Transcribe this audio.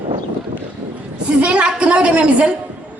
Sizlerin hakkını ödememizin.